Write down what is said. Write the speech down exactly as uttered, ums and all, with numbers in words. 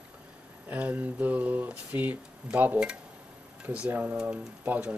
And the feet bobble because they're on a um, ball joint.